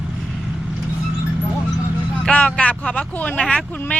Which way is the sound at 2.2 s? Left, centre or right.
Centre.